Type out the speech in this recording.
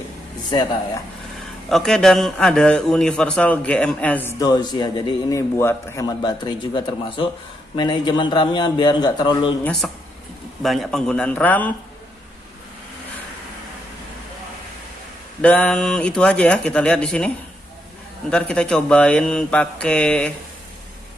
Zeta ya. Oke, dan ada Universal GMS Dose ya. Jadi ini buat hemat baterai juga, termasuk manajemen RAM-nya biar nggak terlalu nyesek banyak penggunaan RAM. Dan itu aja ya, kita lihat di sini. Ntar kita cobain pakai.